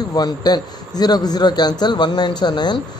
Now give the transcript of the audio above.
110. 0க்கு 0 cancel, 1 9 9.